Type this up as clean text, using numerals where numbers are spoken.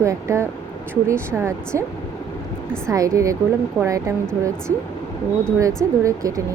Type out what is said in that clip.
তো একটা ছুরির সাহায্যে সাইডের এগুলো আমি কড়াইটা আমি ধরেছি, ও ধরেছে, ধরে কেটে নিয়ে।